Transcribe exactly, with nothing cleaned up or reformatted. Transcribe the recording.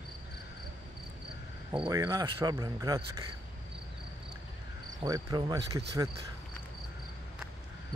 Ovo je naš problem, gradski. Ovo je prvomajski cvet.